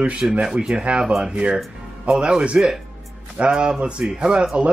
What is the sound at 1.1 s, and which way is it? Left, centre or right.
Speech, centre.